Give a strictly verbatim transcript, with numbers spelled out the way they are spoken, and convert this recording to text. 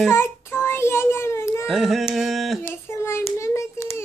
ከቶ የለምና እህ። በሰማይ በምድር።